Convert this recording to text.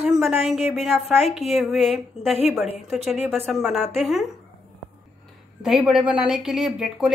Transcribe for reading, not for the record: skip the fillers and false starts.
हम बनाएंगे बिना फ्राई किए हुए दही बड़े। तो चलिए बस हम बनाते हैं। दही बड़े बनाने के लिए ब्रेड को।